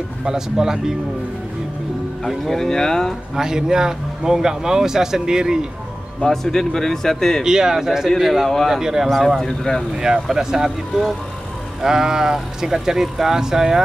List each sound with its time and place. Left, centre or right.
0.2 s a man's voice: centre
2.2 s speech: centre
3.3 s a man's voice: centre
6.2 s speech: centre
7.4 s a man's voice: centre
9.4 s speech: centre
9.9 s a man's voice: centre